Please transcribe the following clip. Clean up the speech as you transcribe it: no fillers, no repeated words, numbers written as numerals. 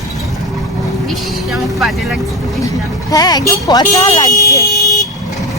ইস, আমাকে বাজে লাগছে, তুলিস না। হ্যাঁ, একদম পচা লাগছে।